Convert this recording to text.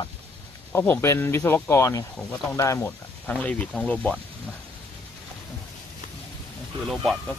เพราะผมเป็นวิศวกรไงผมก็ต้องได้หมดทั้ง Revit ทั้ง Robot นะ คือ Robot ก็